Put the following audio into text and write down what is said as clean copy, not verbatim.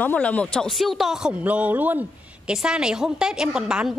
Nó là một chậu siêu to khổng lồ luôn. Cái size này hôm Tết em còn bán.